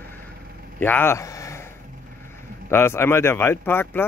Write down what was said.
Ja, da ist einmal der Waldparkplatz.